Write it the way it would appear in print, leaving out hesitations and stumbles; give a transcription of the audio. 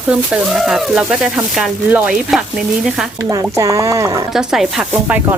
เพิ่มเติมนะคะ เราก็จะทำการลอยผักในนี้นะคะน้ำจ้า จะใส่ผักลงไปก่อน